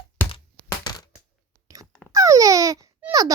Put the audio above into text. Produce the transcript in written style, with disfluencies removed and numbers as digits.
Ale nadal.